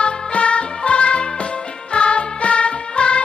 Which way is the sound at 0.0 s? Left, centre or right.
Left.